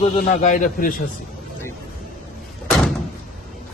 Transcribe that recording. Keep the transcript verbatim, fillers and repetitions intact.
যে না, গাড়িটা ফ্রেশ আছে।